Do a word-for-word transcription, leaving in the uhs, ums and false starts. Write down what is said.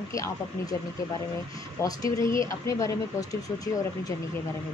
कि आप अपनी जर्नी के बारे में पॉजिटिव रहिए, अपने बारे में पॉजिटिव सोचिए और अपनी जर्नी के बारे में।